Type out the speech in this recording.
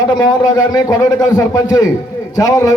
మోహన్ రావు గారిని, కొడవటికల్ సర్పంచ్ చావల.